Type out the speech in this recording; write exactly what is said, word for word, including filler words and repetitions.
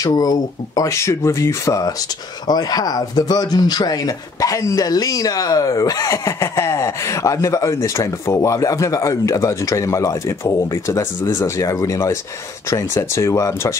I should review first. I have the Virgin Train Pendolino. I've never owned this train before. Well, I've, I've never owned a Virgin Train in my life for Hornby, so this is, this is actually a really nice train set to, um, to actually